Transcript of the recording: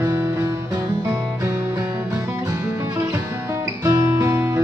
(no speech)